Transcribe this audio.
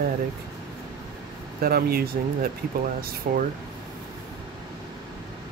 That I'm using that people asked for.